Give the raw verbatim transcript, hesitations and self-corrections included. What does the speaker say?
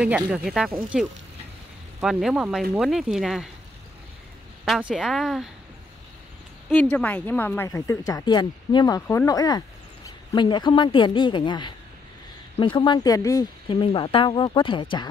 Nhận được thì tao cũng chịu. Còn nếu mà mày muốn ấy thì là tao sẽ in cho mày, nhưng mà mày phải tự trả tiền. Nhưng mà khốn nỗi là mình lại không mang tiền đi cả nhà. Mình không mang tiền đi thì mình bảo tao có, có thể trả.